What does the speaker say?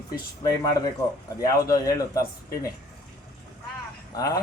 Fish fry ಮಾಡಬೇಕು, ಅದು ಯಾವುದೋ ಹೇಳು, ತರಿಸ್ತೀನಿ. ಹಾಂ.